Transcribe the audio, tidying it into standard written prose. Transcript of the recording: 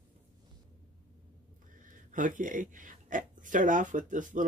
Okay, start off with this little